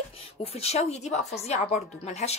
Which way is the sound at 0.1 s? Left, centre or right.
Left.